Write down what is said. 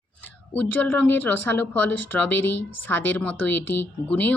উজ্জ্বল রঙের রসালো ফল স্ট্রবেরি, স্বাদের মতো এটি গুণেও।